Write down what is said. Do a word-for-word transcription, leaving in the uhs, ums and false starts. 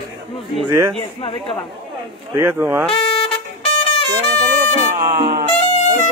Unos diez, diez, una década. Fíjate nomás. Ah.